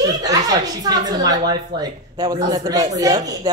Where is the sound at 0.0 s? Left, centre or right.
Centre.